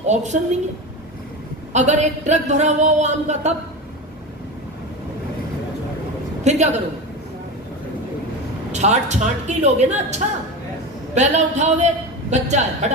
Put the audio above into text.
Option नहीं है। अगर एक ट्रक भरा हुआ हो आम का, तब फिर क्या करोगे? छाट छाट के लोगे ना। अच्छा, पहला उठाओगे, कच्चा है, हटा।